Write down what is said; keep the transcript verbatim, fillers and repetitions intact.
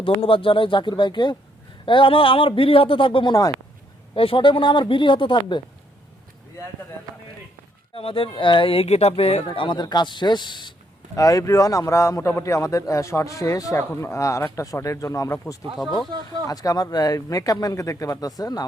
ধন্যবাদ জানাই জাকির ভাইকে। এই আমার আমার বিড়ি হাতে থাকবে মনে হয়, এই শটে মনে হয় আমার বিড়ি হাতে থাকবে। আমাদের আহ, এই গেট আপে আমাদের কাজ শেষ। এভরিওয়ান, আমরা মোটামুটি আমাদের শট শেষ। এখন আর একটা শটের জন্য আমরা প্রস্তুত হব। আজকে আমার মেকআপ ম্যানকে দেখতে পারতেছেন।